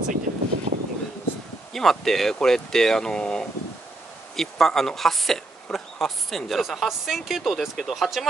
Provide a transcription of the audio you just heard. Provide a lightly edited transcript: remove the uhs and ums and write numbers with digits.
ついてるモデルです。今ってこれって一般8000、これ8000じゃない。そうですね、8000系統ですけど、8